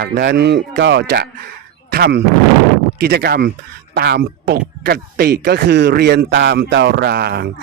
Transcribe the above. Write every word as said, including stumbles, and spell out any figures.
จากนั้นก็จะ ทำ กิจกรรมตามปกติก็คือเรียนตามตาราง